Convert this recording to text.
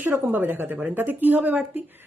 সেরকম ভাবে দেখাতে পারেন। তাতে কি হবে বাড়তি?